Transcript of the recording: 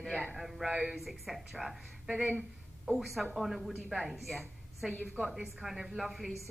and rose, etc. But then also on a woody base. Yeah. So you've got this kind of lovely